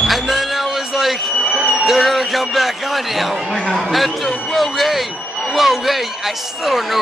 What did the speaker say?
And then I was like, they're gonna come back on now. After whoa, hey, whoa, hey, I still don't know.